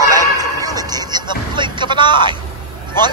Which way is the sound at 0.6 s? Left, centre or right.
Centre.